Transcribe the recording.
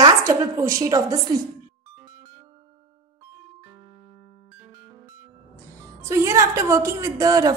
Last double crochet of the sleeve. So here after working with the